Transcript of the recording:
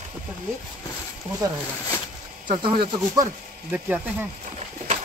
तब तक ये होता रहेगा। चलता हूँ जब तक ऊपर देख के आते हैं।